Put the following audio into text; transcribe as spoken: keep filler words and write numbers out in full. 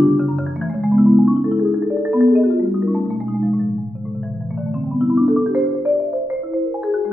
(no speech)